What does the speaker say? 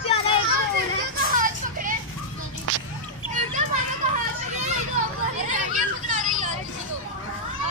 प्यारा एक।